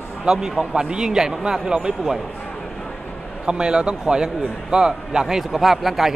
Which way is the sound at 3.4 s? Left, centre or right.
Centre.